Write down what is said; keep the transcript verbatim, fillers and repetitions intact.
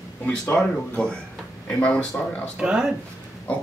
When we started, or Go ahead. Anybody want to start? I'll start. Go ahead.